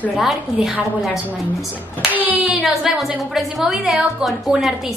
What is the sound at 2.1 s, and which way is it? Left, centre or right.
Hands, right.